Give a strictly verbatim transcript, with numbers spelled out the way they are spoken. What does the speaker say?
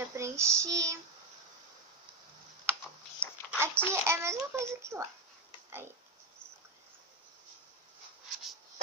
Já preenchi. Aqui é a mesma coisa que lá. Aí.